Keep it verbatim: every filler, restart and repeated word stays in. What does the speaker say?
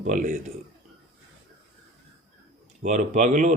వారు పగలు.